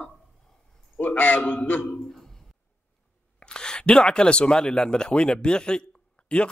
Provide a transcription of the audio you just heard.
U caabudno. Dhinaca kale, Somaliland, Madaxweyne Biixi iyo.